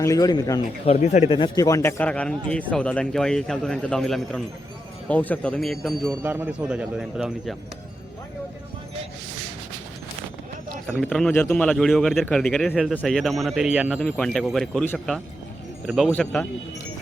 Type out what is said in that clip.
चांगली जोडी मित्रांनो. खरेदीसाठी तर नक्की कॉन्टॅक्ट करा, कारण की सौदा किंवा हे चालतो त्यांच्या दावणीला. मित्रांनो, पाहू शकता तुम्ही, एकदम जोरदारमध्ये सौदा चालतो त्यांच्या दावणीच्या. तर मित्रांनो, जर तुम्हाला जोडी वगैरे जर खरेदी करायची असेल तर सय्यद अमानत अली यांना तुम्ही कॉन्टॅक्ट वगैरे करू शकता. तर बघू शकता.